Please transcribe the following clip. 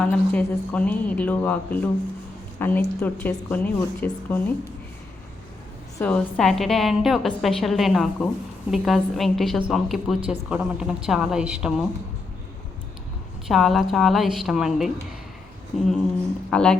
స్నానం చేసేసుకొని ఇల్లు వాకిలు అన్నీ తుడిచేసుకొని ఊడ్చేసుకొని. సో సాటర్డే అంటే ఒక స్పెషల్ డే నాకు, because Venkateswara స్వామికి పూజ చేసుకోవడం అంటే నాకు చాలా ఇష్టము, చాలా చాలా ఇష్టం అండి. అలాగే.